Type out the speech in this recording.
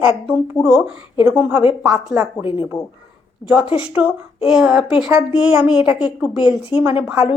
একদম পুরো এরকমভাবে পাতলা করে নেব। যথেষ্ট প্রেশার দিয়েই আমি এটাকে একটু বেলছি, মানে ভালো।